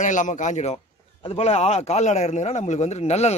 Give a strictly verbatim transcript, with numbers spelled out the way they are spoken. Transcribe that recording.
இல்லாமல் காஞ்சிடும். அதுபோல் கால்நடை இருந்ததுன்னா நம்மளுக்கு வந்துட்டு நல்ல.